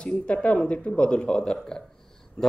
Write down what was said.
চিন্তাটা আমাদের একটু বদল হওয়া দরকার।